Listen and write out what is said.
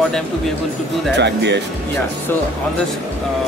For them to be able to do that. Track the airspeed. Yeah. So on this.